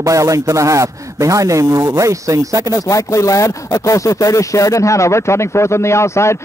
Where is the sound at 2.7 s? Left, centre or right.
Left.